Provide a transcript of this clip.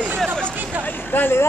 Dale, dale.